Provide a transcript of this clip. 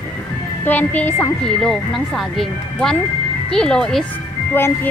20 isang kilo ng saging. 1 kilo is 20.